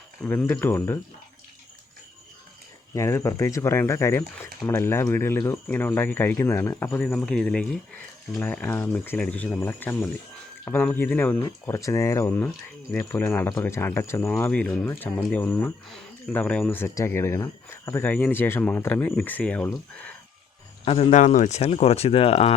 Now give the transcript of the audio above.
വെന്തിട്ടുമുണ്ട്. ഞാനിത് പ്രത്യേകിച്ച് പറയേണ്ട കാര്യം, നമ്മളെല്ലാ വീടുകളിലും ഇത് ഇങ്ങനെ ഉണ്ടാക്കി കഴിക്കുന്നതാണ്. അപ്പോൾ ഇത് നമുക്കിനി ഇതിലേക്ക് നമ്മളെ മിക്സിയിലടിച്ച് വെച്ച് നമ്മളെ ചമ്മന്തി. അപ്പോൾ നമുക്കിതിനെ ഒന്ന് കുറച്ച് നേരം ഒന്ന് ഇതേപോലെ ഒന്ന് അടപ്പൊക്കെ വെച്ച് അടച്ചൊന്ന് ആവിയിലൊന്ന് ചമ്മന്തി ഒന്ന് എന്താ പറയുക ഒന്ന് സെറ്റാക്കി എടുക്കണം. അത് കഴിഞ്ഞതിന് ശേഷം മാത്രമേ മിക്സ് ചെയ്യാവുള്ളൂ. അതെന്താണെന്ന് വെച്ചാൽ കുറച്ചിത്.